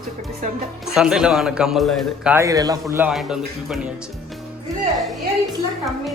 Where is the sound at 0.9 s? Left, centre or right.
Centre.